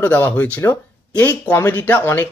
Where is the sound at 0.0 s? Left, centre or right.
Left.